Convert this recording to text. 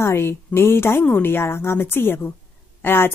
တွေနေ့တိုင်းငိုနေရတာငါမကြည့်ရက်ဘူး။အဲဒါ